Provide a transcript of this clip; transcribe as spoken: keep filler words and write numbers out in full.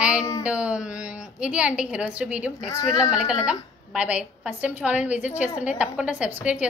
And ఇది అండి ఈరోజు వీడియో. నెక్స్ట్ వీడియోలో మళ్ళీ కలుద్దాం. Bye bye. First time channel visit చేస్తుంటే తప్పకుండా సబ్స్క్రైబ్.